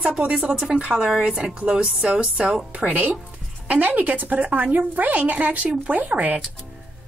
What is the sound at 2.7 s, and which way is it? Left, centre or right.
Speech, right.